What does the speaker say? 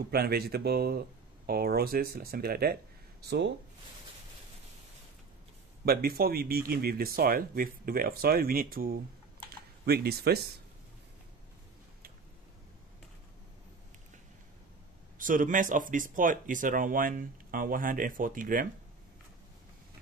Plant vegetable or roses, something like that. So, but before we begin with the soil, with the weight of soil, we need to weigh this first. So the mass of this pot is around 140 gram.